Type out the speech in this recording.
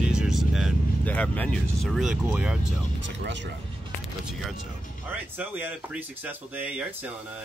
Caesars, and they have menus. It's a really cool yard sale. It's like a restaurant, but it's a yard sale. All right, so we had a pretty successful day at yard sale, and